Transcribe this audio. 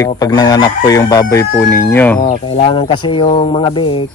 Pag nanganak po yung baboy po ninyo. Oh, kailangan kasi yung mga biik,